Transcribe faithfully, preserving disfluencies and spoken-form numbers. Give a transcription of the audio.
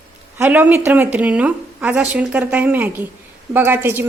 Hello मित्रमैत्रिणींनो, आज अश्विन करत आहे मॅगी. बघा त्याची.